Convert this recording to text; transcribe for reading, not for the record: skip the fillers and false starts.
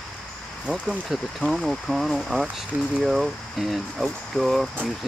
Welcome to the Tom O'Connell Art Studio and Outdoor Museum.